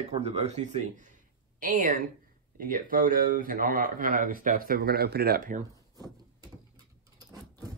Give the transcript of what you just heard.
Headquarters of OCC. And you get photos and all that kind of other stuff. So we're going to open it up here.